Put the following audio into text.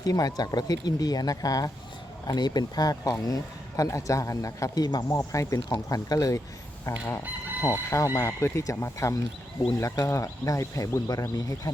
ที่มาจากประเทศอินเดียนะคะ อันนี้เป็นผ้าของท่านอาจารย์นะคะที่มามอบให้เป็นของขวัญก็เลย ห่อข้าวมาเพื่อที่จะมาทำบุญแล้วก็ได้แผ่บุญบารมีให้ท่าน